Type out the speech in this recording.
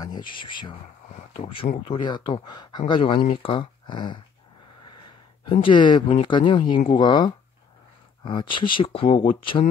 많이 해주십시오. 또 중국 도리야 또 한 가족 아닙니까? 예. 현재 보니까요, 인구가 79억 5천.